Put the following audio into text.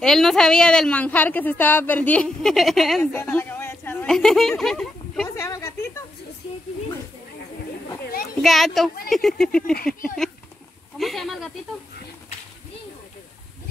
Él no sabía del manjar que se estaba perdiendo. ¿Cómo se llama el gatito? Gato. ¿Cómo se llama el gatito?